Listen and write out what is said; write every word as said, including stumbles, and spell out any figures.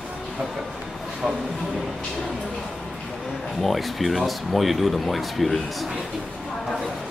More experience, more you do, the more experience.